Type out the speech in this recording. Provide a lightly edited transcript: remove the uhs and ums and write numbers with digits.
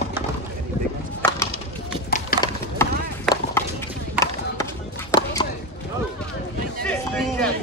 Any big ones?